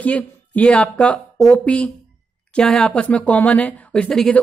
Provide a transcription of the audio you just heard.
देखिए ये आपका OP क्या है, आपस में कॉमन है, और इस तरीके से।